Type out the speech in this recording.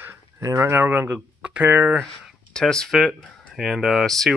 And right now we're going to compare, test fit, and see.